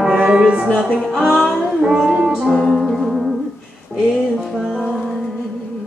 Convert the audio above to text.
There is nothing I wouldn't do if I.